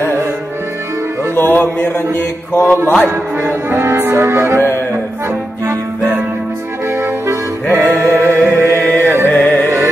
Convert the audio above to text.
לאָמיר ניקאָלייקעלען צעברעכן די ווענט. Hey, hey.